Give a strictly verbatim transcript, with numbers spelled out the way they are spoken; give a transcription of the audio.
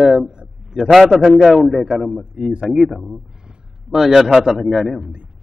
యథాతథంగా ఉండే కలం ఈ సంగీతం యథాతథంగానే ఉంది.